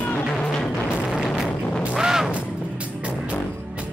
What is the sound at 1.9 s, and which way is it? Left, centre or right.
Music, centre.